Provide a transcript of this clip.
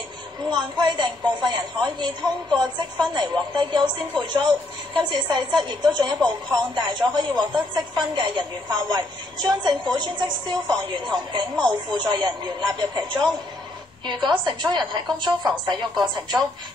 按規定，部分人可以通過積分嚟獲得優先配租。今次細則亦都進一步擴大咗可以獲得積分嘅人員範圍，將政府專職消防員同警務輔助人員納入其中。如果承租人喺公租房使用過程中，